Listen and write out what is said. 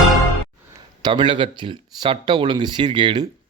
தமிழகத்தில் சட்ட ஒழுங்கு சீர்கேடு.